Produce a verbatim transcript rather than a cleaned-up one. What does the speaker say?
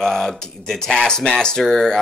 Uh, the Taskmaster.